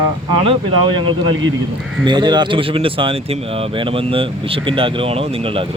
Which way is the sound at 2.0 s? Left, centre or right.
Centre.